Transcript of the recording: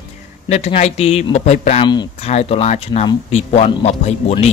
នៅថ្ងៃទី25ខែតុលាឆ្នាំ2024នេះ។